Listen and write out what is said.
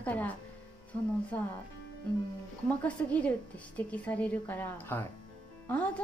だからそのさ、細かすぎるって指摘されるから、はい。アート。